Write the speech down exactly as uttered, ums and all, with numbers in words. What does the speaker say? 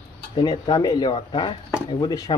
Penetrar melhor, tá? Eu vou deixar.